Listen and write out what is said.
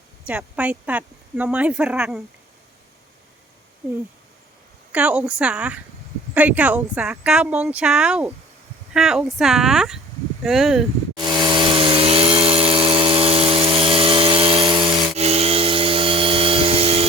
จะไปตัดหน่อไม้ฝรั่ง 9 องศา เอ้ย 9 องศา 9 โมงเช้า 5 องศา เออ